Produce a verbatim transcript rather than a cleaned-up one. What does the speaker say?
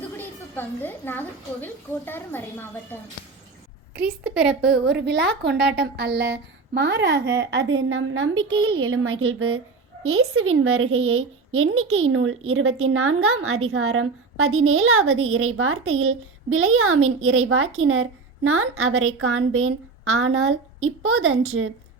புதுக்குடியிருப்பு பங்கு, நாகர்கோவில் கோட்டாறு மறை மாவட்டம். கிறிஸ்து பிறப்பு ஒரு விழா கொண்டாட்டம் அல்ல, மாறாக அது நம் நம்பிக்கையில் எழும் மகிழ்வு. இயேசுவின் வருகையை எண்ணிக்கை நூல் இருபத்தி நான்காம் அதிகாரம் பதினேழாவது இறை வார்த்தையில் பிலேயாமின் இறைவாக்கினர், நான் அவரை காண்பேன், ஆனால் இப்போதன்று.